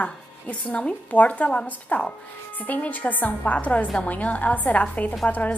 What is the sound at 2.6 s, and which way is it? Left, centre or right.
A woman's voice, left.